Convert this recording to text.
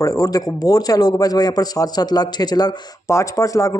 और देखो बहुत सारे लोगों के पास भाई यहाँ पर 7-7 लाख, 6-6 लाख, 5-5 लाख।